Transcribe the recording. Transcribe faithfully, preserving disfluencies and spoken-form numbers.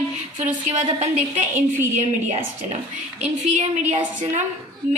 फिर उसके बाद अपन देखते हैं inferior mediastinum. Inferior mediastinum.